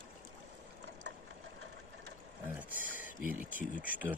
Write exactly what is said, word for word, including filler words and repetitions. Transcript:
Evet. bir, iki, üç, dört.